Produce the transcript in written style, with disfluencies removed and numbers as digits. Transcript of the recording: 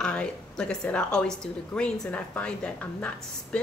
Like I said, I always do the greens, and I find that I'm not spending.